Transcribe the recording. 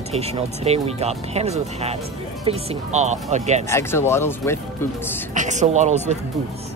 Invitational. Today we got Pandas with Hats facing off against Axolotls with Boots. Axolotls with Boots.